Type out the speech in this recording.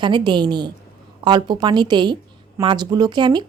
এখানে দেইনি। অল্প পানিতেই মাছগুলোকে আমি